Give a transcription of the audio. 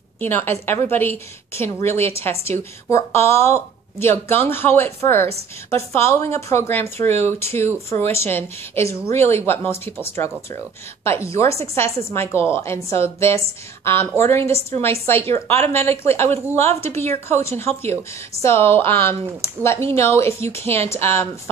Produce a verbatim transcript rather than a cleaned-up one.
You know, as everybody can really attest to, we're all, you know, gung-ho at first, but following a program through to fruition is really what most people struggle through. But your success is my goal. And so this, um, ordering this through my site, you're automatically, I would love to be your coach and help you. So, um, let me know if you can't, um,